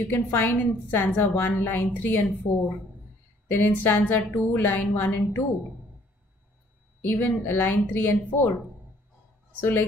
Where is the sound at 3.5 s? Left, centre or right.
Left.